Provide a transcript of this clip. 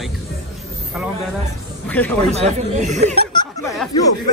How long that last? You.